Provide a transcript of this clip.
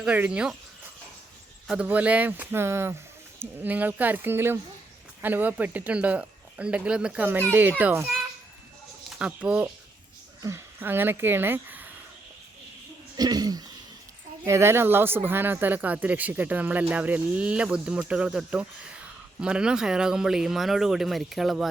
കഴിഞ്ഞു. അതുപോലെ നിങ്ങൾക്ക് ആർക്കെങ്കിലും അനുഭവപ്പെട്ടിട്ടുണ്ടോ? ഉണ്ടെങ്കിലൊന്ന് കമൻറ്റ് ചെയ്യട്ടോ. അപ്പോൾ അങ്ങനെയൊക്കെയാണ്. ഏതായാലും അള്ളാഹു സുബ്ഹാനഹു വ തആല കാത്തു രക്ഷിക്കട്ടെ നമ്മളെല്ലാവരും എല്ലാ ബുദ്ധിമുട്ടുകൾ തൊട്ടും. മരണം ഹൈറാകുമ്പോൾ ഈമാനോടുകൂടി മരിക്കാനുള്ള.